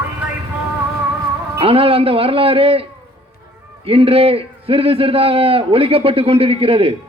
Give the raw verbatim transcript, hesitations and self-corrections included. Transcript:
ஆனால் அந்த வரலாறு இன்று சிறிது சிறிதாக ஒழிக்கப்பட்டு கொண்டிருக்கிறது.